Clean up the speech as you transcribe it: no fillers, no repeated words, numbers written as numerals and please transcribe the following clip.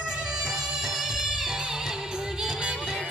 मुरली।